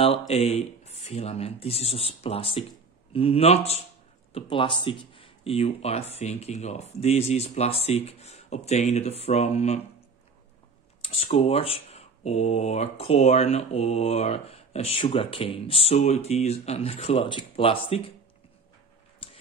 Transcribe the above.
Filament. This is a plastic, not the plastic you are thinking of. This is plastic obtained from scorch or corn or sugar cane. So it is an ecologic plastic.